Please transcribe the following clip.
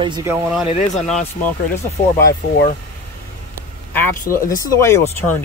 Crazy going on. It is a non-smoker. It is a 4x4. Absolutely. This is the way it was turned